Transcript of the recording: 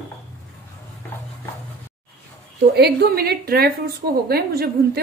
तो 1-2 minute dry fruits को हो गए मुझे भूनते।